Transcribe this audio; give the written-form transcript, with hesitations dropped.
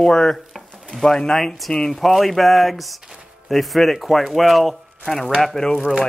4 by 19 poly bags. They fit it quite well. Kind of wrap it over like